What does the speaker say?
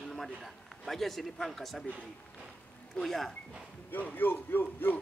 No adeda. Bagye sɛ nipa nkasa bebree. Oh yeah. Yo, yo, yo, yo.